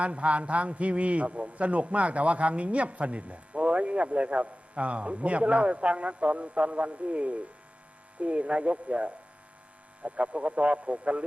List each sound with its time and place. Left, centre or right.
0.0 s a man's voice: right